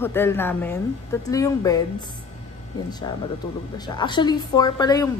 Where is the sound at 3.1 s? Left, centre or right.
Centre.